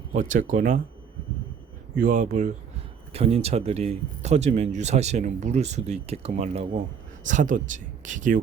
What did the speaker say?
어쨌거나 유압을 견인차들이 터지면 유사시에는 물을 수도 있게끔 하려고 사뒀지. 기계.